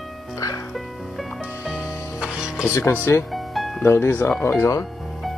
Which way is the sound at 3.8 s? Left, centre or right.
Left.